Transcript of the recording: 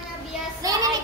Biasa. Nah, ini.